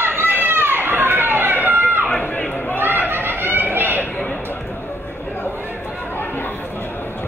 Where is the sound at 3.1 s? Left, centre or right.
Right.